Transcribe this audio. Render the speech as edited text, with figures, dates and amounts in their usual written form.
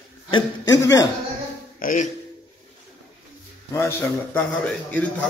Inta miya? Haye, maasha Allah, tan hore irid.